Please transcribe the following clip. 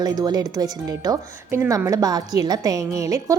ഇതുപോലെ എടുത്ത് വെച്ചിട്ടുണ്ട് കേട്ടോ. പിന്നെ നമ്മൾ ബാക്കിയുള്ള തേങ്ങയിൽ